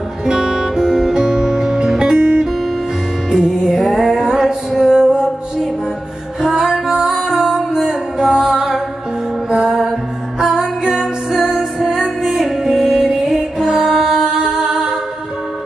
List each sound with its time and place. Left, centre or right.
0.3 s music: centre
13.7 s mantra: centre
14.3 s music: centre